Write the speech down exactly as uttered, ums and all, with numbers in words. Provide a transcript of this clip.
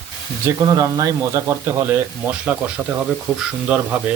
যে কোনো রান্নায় মজা করতে হলে মশলা কষাতে হবে খুব সুন্দরভাবে।